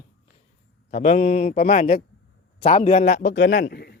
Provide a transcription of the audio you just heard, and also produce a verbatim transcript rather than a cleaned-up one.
ถ้าเบิ่งประมาณจัก สามเดือนละบ่เกินนั้น